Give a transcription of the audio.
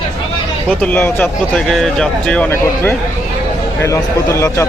ফতুল্লা ও চাঁদপুর থেকে যাত্রী অনেক উঠবে এই লঞ্চ। ফতুল্লা।